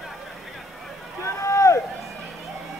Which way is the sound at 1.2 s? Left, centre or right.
Left.